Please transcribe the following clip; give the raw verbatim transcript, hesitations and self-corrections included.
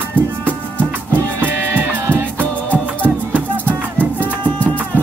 (no speech)